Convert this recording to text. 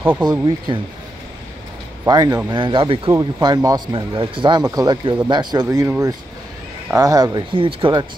Hopefully we can find them, man. That'd be cool. We can find Mossman, guys, because I'm a collector of the Master of the Universe. I have a huge